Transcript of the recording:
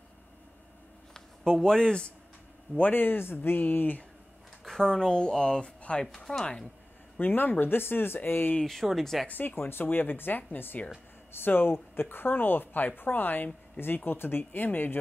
But what is the kernel of pi prime? Remember, this is a short exact sequence, so we have exactness here. So the kernel of pi prime is equal to the image